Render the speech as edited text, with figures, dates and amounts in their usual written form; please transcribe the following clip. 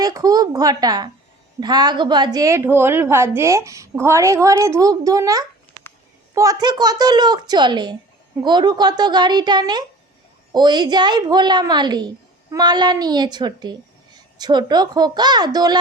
খুব ঘটা, ঢাক বাজে, ঢোল বাজে, ঘরে ঘরে ধূপ ধুনা। পথে কত লোক চলে, গরু কত গাড়ি টানে। ওই যায় ভোলা মালি মালা নিয়ে ছোটে, ছোট খোকা দোলা।